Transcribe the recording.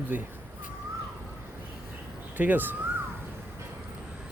ঠিক আছে।